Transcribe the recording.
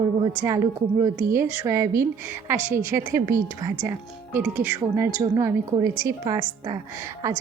করবো হচ্ছে আলু কুমড়ো দিয়ে সয়াবিন আর সেই সাথে বিট ভাজা। এদিকে সোনার জন্য আমি করেছি পাস্তা। আজ।